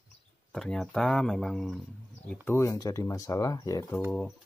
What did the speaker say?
Ternyata memang itu yang jadi masalah, yaitu